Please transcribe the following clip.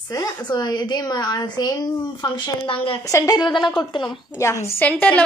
So இதே same function தாங்க. சென்டரில் தானே கொத்தணும். யா, சென்டரில்.